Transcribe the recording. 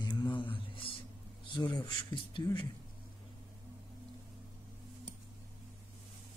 Молодец. Zo'r yopishib ketibdi уже.